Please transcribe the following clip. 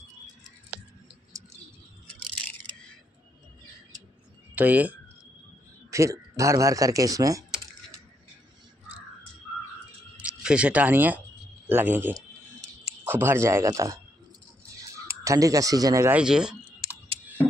तो ये फिर भर भर करके इसमें फिर से टहनियाँ लगेंगी, खूब भर जाएगा। तब ठंडी का सीजन है गाइस ये।